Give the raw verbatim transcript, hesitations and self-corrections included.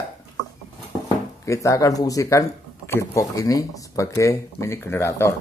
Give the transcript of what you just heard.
Kita akan fungsikan gearbox ini sebagai mini generator.